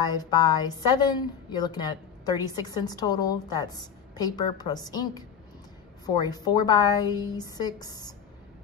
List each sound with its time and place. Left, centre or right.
0.0 s a woman's voice: centre